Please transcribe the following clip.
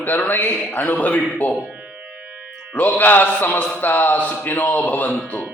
கருணையை அனுபவிப்போம். லோகா சமஸ்தா சுகினோ பவந்து.